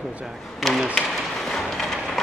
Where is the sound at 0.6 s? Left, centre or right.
Centre.